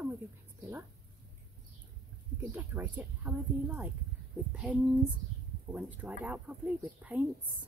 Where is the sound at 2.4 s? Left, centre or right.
Centre.